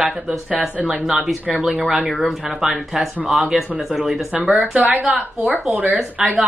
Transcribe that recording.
Back at those tests and like not be scrambling around your room trying to find a test from August when it's literally December. So I got 4 folders. I got